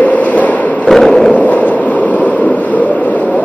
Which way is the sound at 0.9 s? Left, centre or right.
Centre.